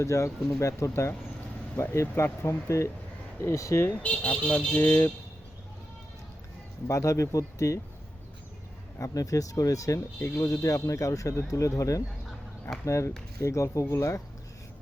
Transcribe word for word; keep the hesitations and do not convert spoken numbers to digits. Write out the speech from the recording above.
যাওয়া কোনো ব্যর্থতা বা এই প্ল্যাটফর্মে এসে আপনার যে বাধা বিপত্তি আপনি ফেস করেছেন, এগুলো যদি আপনি কারোর সাথে তুলে ধরেন, আপনার এই গল্পগুলা।